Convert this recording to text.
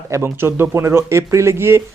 এবং 14-15 এপ্রিলে গিয়ে।